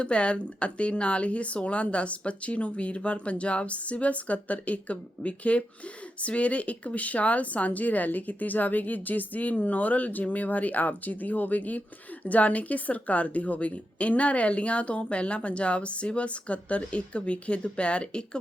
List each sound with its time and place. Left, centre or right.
0.0 s a woman's voice: left